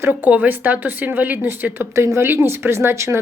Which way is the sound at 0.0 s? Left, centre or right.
Right.